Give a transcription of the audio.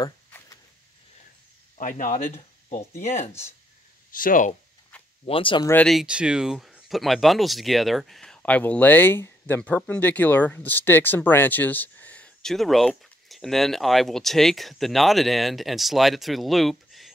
I knotted both the ends. So once I'm ready to put my bundles together, I will lay them perpendicular, the sticks and branches, to the rope, and then I will take the knotted end and slide it through the loop.